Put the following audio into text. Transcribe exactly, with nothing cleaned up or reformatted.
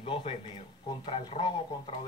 dos de enero, contra el robo, contra